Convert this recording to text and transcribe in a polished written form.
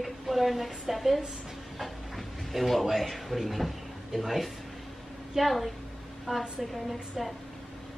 What our next step is? In what way? What do you mean? In life? Yeah, like us, like our next step.